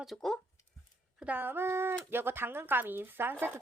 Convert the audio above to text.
주고 그 다음은 이거 당근감 인스 한 세트.